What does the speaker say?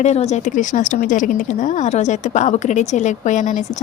రోజు అయితే కృష్ణాష్టమి జరిగింది కదా, ఆ రోజు అయితే బాబుకి రెడీ చేయలేకపోయాను అనేసి.